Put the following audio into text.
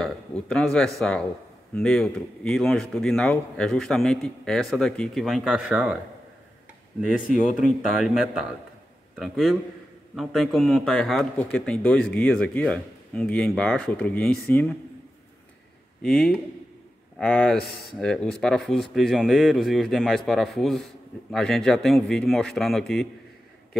O transversal, neutro e longitudinal é justamente essa daqui que vai encaixar, ó, nesse outro entalhe metálico. Tranquilo? Não tem como montar errado porque tem dois guias aqui, ó, um guia embaixo, outro guia em cima. E os parafusos prisioneiros e os demais parafusos, a gente já tem um vídeo mostrando aqui. Que